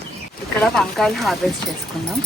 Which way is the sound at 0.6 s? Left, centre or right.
Centre.